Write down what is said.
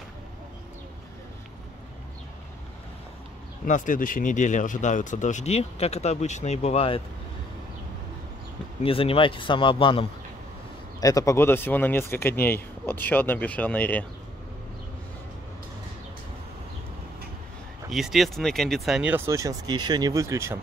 На следующей неделе ожидаются дожди, как это обычно и бывает. Не занимайтесь самообманом. Эта погода всего на несколько дней. Вот еще одна бишарнерия. Естественный кондиционер сочинский еще не выключен.